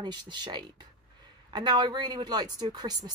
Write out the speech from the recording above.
Manage the shape. And now I really would like to do a Christmas.